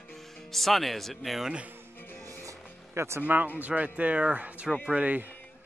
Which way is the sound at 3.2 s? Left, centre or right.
Right.